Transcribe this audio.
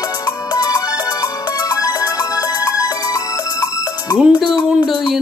உண்டு உண்டு.